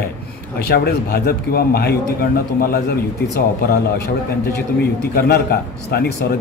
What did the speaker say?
आहे. अशा वेळेस भाजप किंवा महायुतीकडनं तुम्हाला जर युतीचा ऑफर आला, अशा वेळेस त्यांच्याशी तुम्ही युती करणार का स्थानिक स्वराज्य?